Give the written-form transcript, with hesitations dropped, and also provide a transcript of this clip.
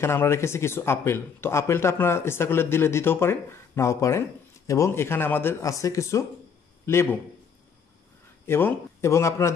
এখানে আমরা রেখেছি কিছু আপেল। তো আপেলটা আপনারা ইচ্ছা করলে দিলে দিতেও পারেন, নাও পারেন। এবং এখানে আমাদের আছে কিছু লেবু। এবং আপনারা